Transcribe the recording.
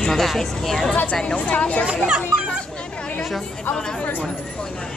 You guys can, because I know you guys.